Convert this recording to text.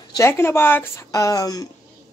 Jack in the Box.